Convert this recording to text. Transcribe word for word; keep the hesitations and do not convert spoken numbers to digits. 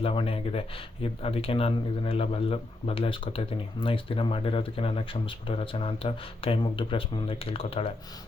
ಬದಲಾವಣೆ ಆಗಿದೆ. ಇದು ಅದಕ್ಕೆ ನಾನು ಇದನ್ನೆಲ್ಲ ಬದಲು ಬದಲಾಯಿಸ್ಕೊತಾ ಇದ್ದೀನಿ. ನಾ ಇಷ್ಟು ದಿನ ಮಾಡಿರೋದಕ್ಕೆ ನನ್ನ ಕ್ಷಮಿಸ್ಬಿಡು ರಚನಾ ಅಂತ ಕೈ ಮುಗಿದು ಪ್ರೆಸ್ ಮುಂದೆ ಕೇಳ್ಕೊತಾಳೆ.